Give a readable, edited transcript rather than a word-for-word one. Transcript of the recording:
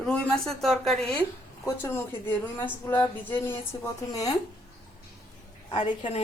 রুই মাছের তরকারি কচুরমুখী দিয়ে। রুই মাছগুলো ভিজিয়ে নিয়েছি প্রথমে, আর এখানে।